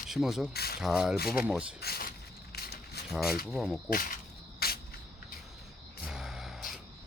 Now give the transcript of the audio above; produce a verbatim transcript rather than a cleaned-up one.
심어서 잘 뽑아 먹었어요. 잘 뽑아 먹고.